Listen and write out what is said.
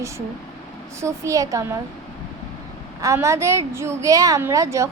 শিশু। সুফিয়া কামাল। আমাদের যুগে আমরা যখন।